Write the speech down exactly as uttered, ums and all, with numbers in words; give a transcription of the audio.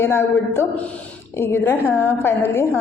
ಏನಾಗ್ಬಿಡ್ತು. ಈಗಿದ್ರೆ finally.